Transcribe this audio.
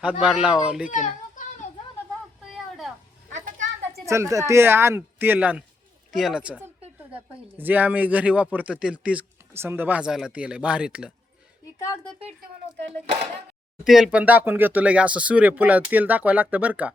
हातभार लावा लेकीन. झालं भागतो एवढं. आता कांदा चिरायचा. चल ते आण, तेल आण तेलाचं. चल पेटू द्या पहिले. जे आम्ही घरी वापरतो तेल तीच समजा भाजायला तेल आहे भारीतलं. ही कागद पेटते म्हणून काय लगेच. तेल पण दाखवून घेतो लगे असं सूर्यफुला तेल दाखवायला लागतं बरं का.